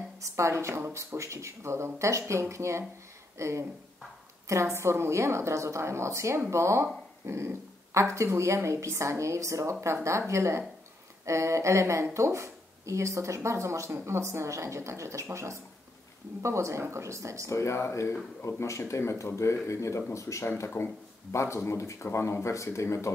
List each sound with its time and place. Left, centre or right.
0.2 s a woman's voice: right
17.5 s speech: left